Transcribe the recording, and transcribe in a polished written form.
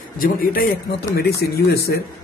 যেমন এটাই একমাত্র মেডিসিন ইউএস এর।